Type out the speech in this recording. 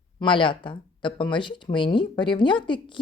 Малята, допоможіть мені порівняти.